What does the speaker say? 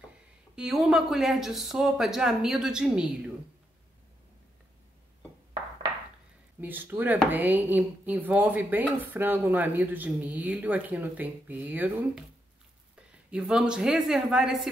E uma colher de sopa de amido de milho. Mistura bem, envolve bem o frango no amido de milho, aqui no tempero. E vamos reservar esse